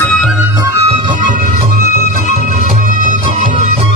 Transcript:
(no speech)